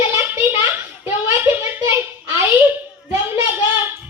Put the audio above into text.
लागते ना, तेव्हा ते म्हणतोय, आई जमलं ग.